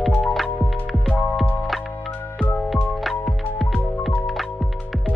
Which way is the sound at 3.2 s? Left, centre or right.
Centre.